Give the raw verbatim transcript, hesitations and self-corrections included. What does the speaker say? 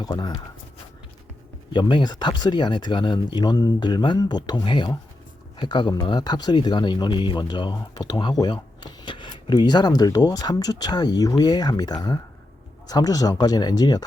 하거나 연맹에서 탑삼 안에 들어가는 인원들만 보통 해요. 핵과금러나 탑삼 들어가는 인원이 먼저 보통 하고요. 그리고 이 사람들도 삼 주차 이후에 합니다. 삼 주차 전까지는 엔지니어.